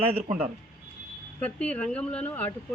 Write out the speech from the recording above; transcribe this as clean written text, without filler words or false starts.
ఎలా ఎదుర్కొంటారు? ప్రతి రంగంలోనూ ఆటుపోటు.